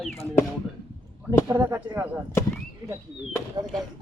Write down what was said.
ఇబ్బందిగానే ఉంటుంది. ఇక్కడ దాకా వచ్చింది కదా సార్.